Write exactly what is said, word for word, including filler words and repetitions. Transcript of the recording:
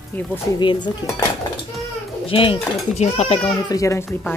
E eu vou servir eles aqui. Gente, eu pedi eles pra pegar um refrigerante ali pra